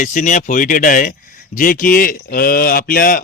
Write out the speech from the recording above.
एसिनिया फोइटेडा आहे, जे की आपल्या.